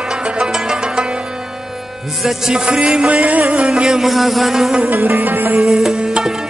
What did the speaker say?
زه چې پرې مین یم هغه نورې دي.